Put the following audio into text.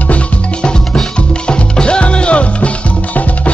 Yeah, amigos.